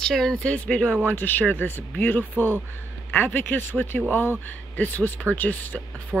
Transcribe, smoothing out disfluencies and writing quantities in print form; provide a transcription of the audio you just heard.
Share in today's video, I want to share this beautiful abacus with you all. This was purchased for